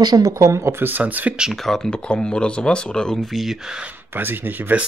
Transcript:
Schon bekommen, ob wir Science-Fiction-Karten bekommen oder sowas oder irgendwie, weiß ich nicht,